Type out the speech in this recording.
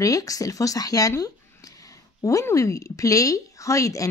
Breaks، الفسح يعني. When we play hide and.